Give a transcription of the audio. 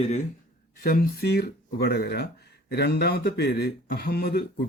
പേര് ഷംസീർ വടകര, രണ്ടാമത്തെ പേര് അഹമ്മദ്.